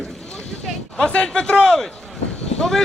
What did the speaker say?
Василь Петрович! Ну ви